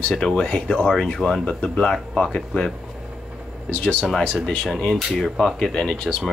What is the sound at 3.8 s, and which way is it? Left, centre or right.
Speech, left.